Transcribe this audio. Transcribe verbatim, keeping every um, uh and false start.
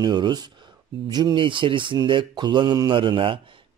Cümle içerisinde kullanımlarına,